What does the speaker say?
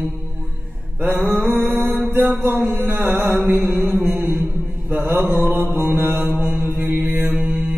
فانتقمنا منهم فأغرقناهم في اليم.